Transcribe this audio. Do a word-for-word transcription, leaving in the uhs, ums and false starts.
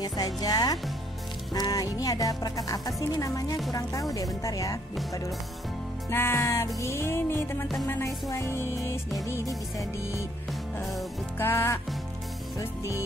Saja. Nah, ini ada perekat apa sih ini namanya, kurang tahu deh, bentar ya, dibuka dulu. Nah, begini teman-teman Nice Wise. Jadi ini bisa dibuka terus di.